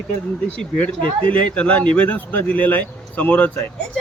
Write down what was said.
त्यांच्याशी भेट घेतलेली आहे, त्यांना निवेदन सुद्धा दिलेलं आहे, समोरच आहे.